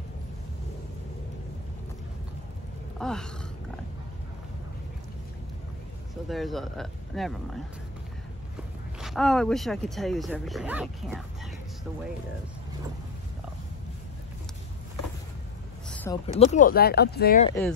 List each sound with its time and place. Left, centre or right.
3.0 s speech: centre
6.2 s speech: centre
9.0 s speech: centre
15.9 s a sound: centre
16.3 s speech: left
17.5 s speech: centre